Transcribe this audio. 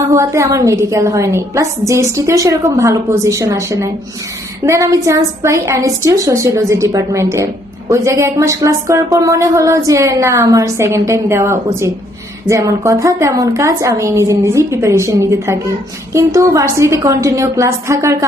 হওয়াতে আমার মেডিকেল হয়নি, প্লাস জিএসটিতেও সেরকম ভালো পজিশন আসে নাই। দেন আমি চান্স পাই এনএসটির সোশিয়োলজি ডিপার্টমেন্টে। ওই জায়গায় এক মাস ক্লাস করার পর মনে হলো যে না, আমার সেকেন্ড টাইম দেওয়া উচিত। যেমন কথা তেমন কাজ, আমি নিজে নিজেই প্রিপারেশন নিতে থাকি। কিন্তু ভার্সিটিতে কন্টিনিউ ক্লাস থাকার